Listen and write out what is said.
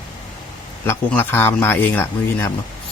ราคามันมาเองแหละพี่นะครับเนาะ